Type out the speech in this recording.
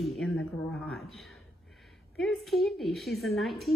In the garage. There's Candy. She's a